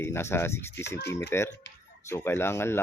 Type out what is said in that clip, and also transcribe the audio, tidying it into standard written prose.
Nasa 60 cm. So kailangan lang.